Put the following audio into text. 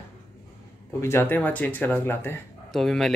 तो अभी जाते हैं वहाँ चेंज करा के लाते हैं। तो अभी मैं।